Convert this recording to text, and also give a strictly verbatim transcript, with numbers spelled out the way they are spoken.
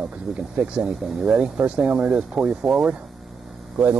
Because we can fix anything. You ready? First thing I'm gonna do is pull you forward. Go ahead and